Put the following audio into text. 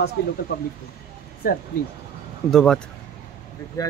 की local public को। Sir please. दो बात। देखिए।